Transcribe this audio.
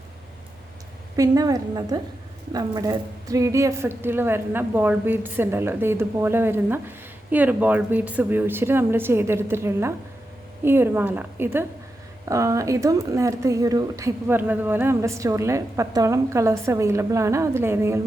പിന്നെ വരുന്നത് നമ്മുടെ 3D എഫക്റ്റിൽ വരുന്ന ബോൾ ബീഡ്സ് ഉണ്ടല്ലോ, ഇത് ഇതുപോലെ വരുന്ന ഈ ഒരു ബോൾ ബീഡ്സ് ഉപയോഗിച്ചിട്ട് നമ്മൾ ചെയ്തെടുത്തിട്ടുള്ള ഈ ഒരു മാല. ഇതും നേരത്തെ ഈ ഒരു ടൈപ്പ് പറഞ്ഞതുപോലെ നമ്മുടെ സ്റ്റോറിൽ 10ഓളം കളേഴ്സ് അവൈലബിൾ ആണ്. അതിലേതെങ്കിലും.